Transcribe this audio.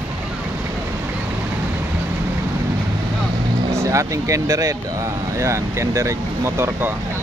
Si ating Kendered, ayan, Kendered motor ko.